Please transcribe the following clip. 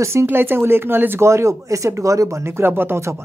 सिङ्कलाई चाहिँ उसले एक्नोलेज गर्यो, एक्सेप्ट गर्यो भन्ने कुरा बताउँछ।